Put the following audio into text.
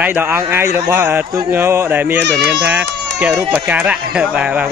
ហើយដល់អង្គឯករបស់ទូកងដែលមានព្រះនាមថាគរុបការៈបាទ។